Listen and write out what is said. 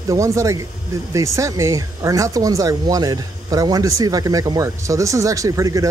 The ones that they sent me are not the ones that I wanted, but I wanted to see if I could make them work. So this is actually a pretty good